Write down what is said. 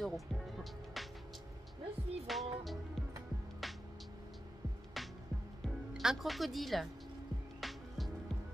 euros. Le suivant. Un crocodile.